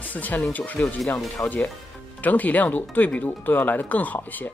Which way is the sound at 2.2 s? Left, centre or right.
Left.